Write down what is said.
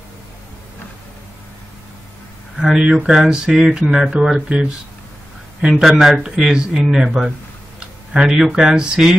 And you can see it network is internet is enabled, and you can see